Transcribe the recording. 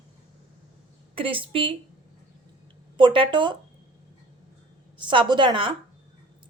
Crispy potato sabudana.